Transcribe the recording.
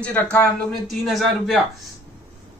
रखा है हम लोग ने 3000 रुपया।